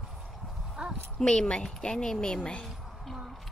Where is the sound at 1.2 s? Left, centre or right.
Centre.